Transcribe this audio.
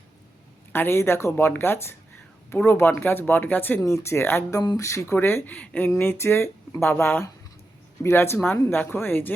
আর এই দেখো বটগাছ, পুরো বটগাছ, বটগাছের নিচে একদম শিকড়ে নিচে বাবা বিরাজমান। দেখো এই যে।